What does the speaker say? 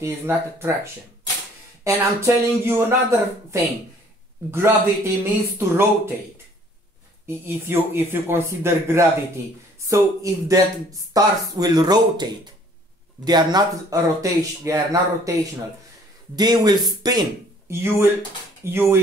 Is not attraction. And I'm telling you another thing. Gravity means to rotate. If you consider gravity. So if that stars will rotate, they are not rotation, they are not rotational. They will spin. You will